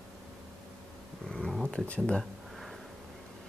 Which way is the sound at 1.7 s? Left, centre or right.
Left.